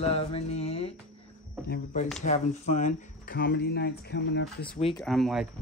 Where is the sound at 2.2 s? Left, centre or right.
Centre.